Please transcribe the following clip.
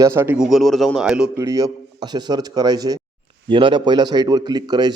त्यासाठी गुगलवर जाऊन ILO PDF असे सर्च करायचे. येणाऱ्या पहिल्या साईटवर क्लिक करायचे.